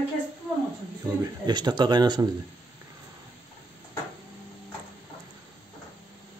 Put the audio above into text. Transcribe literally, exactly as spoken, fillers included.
Kestim onun için. Yok, beş dakika kaynasın dedi.